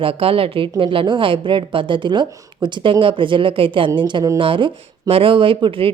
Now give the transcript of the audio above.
రకాల ట్రీట్మెంట్లను హైబ్రిడ్ పద్ధతిలో ఉచితంగా ప్రజలకైతే అందించనున్నారు. మరోవైపు.